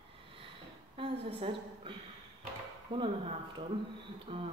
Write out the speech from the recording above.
As I said, 1.5 done.